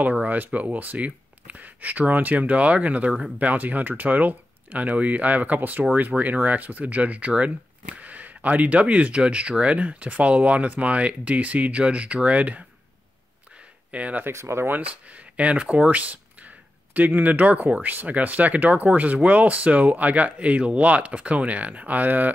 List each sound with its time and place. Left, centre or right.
0.0 s speech: right
13.9 s speech: right
14.2 s speech: right
14.7 s speech: right